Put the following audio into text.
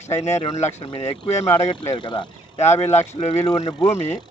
అయినా 2 లక్షలు మీరు ఎక్కువ ఏమి అడగట్లేదు కదా. 50 లక్షలు విలువ ఉన్న భూమి.